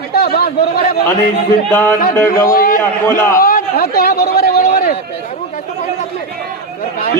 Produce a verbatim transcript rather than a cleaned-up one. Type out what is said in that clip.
बस, बरोबर आहे, बरोबर. आणि सिद्धांत गवई, अकोला. हा तो हा, बरोबर आहे, बरोबर आहे.